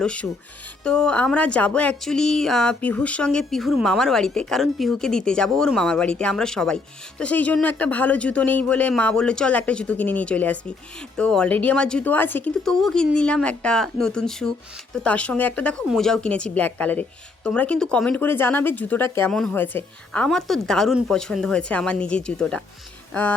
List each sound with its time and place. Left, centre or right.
0.0 s speech: centre